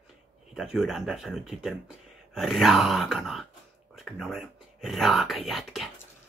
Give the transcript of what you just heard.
Sitä syödään tässä nyt sitten raakana, koska minä olen raaka jätkä.